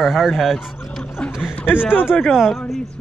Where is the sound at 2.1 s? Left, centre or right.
Centre.